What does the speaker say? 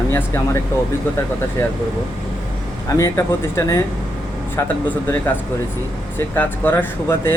আমি আজকে আমার একটা অভিজ্ঞতার কথা শেয়ার করব। আমি একটা প্রতিষ্ঠানে 7-8 বছর ধরে কাজ করেছি। সে কাজ করার সুবাদে।